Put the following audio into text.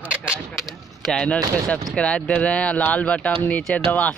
Channel को subscribe दे रहे हैं, लाल बटन नीचे दबा।